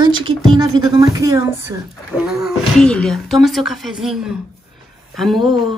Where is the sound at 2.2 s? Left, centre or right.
Centre.